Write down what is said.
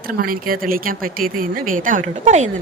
മാത്രമാണ് എനിക്കത് തെളിയിക്കാൻ പറ്റിയത് എന്ന് വേദ അവരോട് പറയുന്നുണ്ട്.